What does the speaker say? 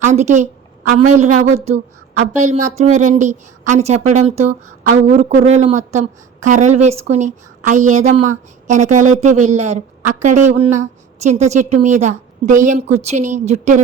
అందుకే అమ్మాయిలు రావద్దు, అబ్బాయిలు మాత్రమే రండి అని చెప్పడంతో ఆ ఊరు కుర్రోళ్ళు మొత్తం కర్రలు వేసుకుని ఆ ఏదమ్మ వెనకాలైతే వెళ్ళారు. అక్కడే ఉన్న చింత చెట్టు మీద దెయ్యం కూర్చుని జుట్టు.